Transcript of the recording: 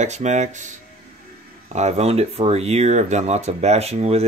XMAX. I've owned it for a year. I've done lots of bashing with